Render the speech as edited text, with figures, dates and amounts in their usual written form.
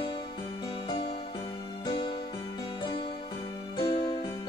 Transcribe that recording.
(no speech)